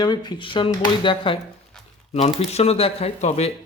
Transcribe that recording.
আমি ফিকশন বই দেখাই, নন ফিকশনও দেখাই, তবে।